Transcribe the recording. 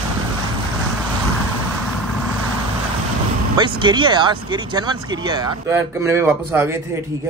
भाई स्केरी है यार, scary, genuine scary है यार। तो यार कमरे में वापस आ गए थे, ठीक है।